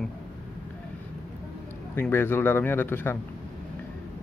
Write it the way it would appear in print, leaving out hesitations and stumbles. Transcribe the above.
Ring bezel dalamnya ada tulisan.